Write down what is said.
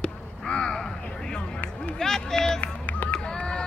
You got this.